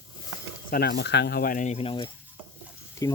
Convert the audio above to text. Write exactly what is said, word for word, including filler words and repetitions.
สนามมาค้างเขาไว้ในนี้พี่น้องเลย